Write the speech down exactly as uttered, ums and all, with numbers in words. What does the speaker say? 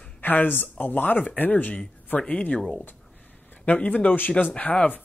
Has a lot of energy for an eighty-year-old. Now, even though she doesn't have